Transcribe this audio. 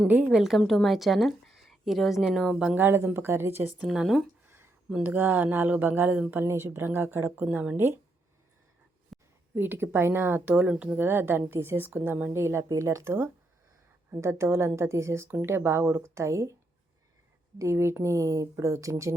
అండి, welcome to my channel. ఈరోజు నేను బంగాళదుంప కర్రీ చేస్తున్నాను. ముందుగా 4 బంగాళదుంపల్ని శుభ్రంగా కడుక్కుందామండి. వీటికి పైన తోలు ఉంటుంది కదా, దాన్ని తీసేసుకుందామండి. ఇలా పీలర్తో అంత తోలు అంతా తీసేసుకుంటే బాగా ఉడుకుతాయి. వీటిని ఇప్పుడు చిన్న చిన్న